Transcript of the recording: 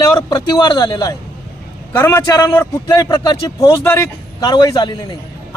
प्रतिवार झालेला आहे. कर्मचाऱ्यांवर कुठल्याही प्रकारची फौजदारी कारवाई झालेली नाही.